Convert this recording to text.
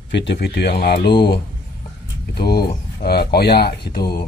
Video-video yang lalu itu koyak gitu.